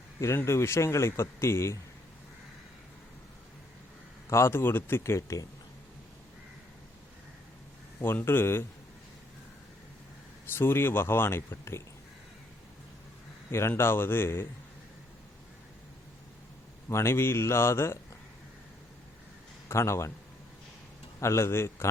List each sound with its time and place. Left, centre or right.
0.2 s a man's voice: left
4.3 s a man's voice: left
8.0 s a man's voice: left
10.5 s a man's voice: left
13.5 s a man's voice: left
16.9 s a man's voice: left
19.6 s a man's voice: left
21.2 s a man's voice: left